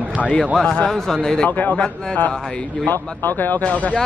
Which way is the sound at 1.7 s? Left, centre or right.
Centre.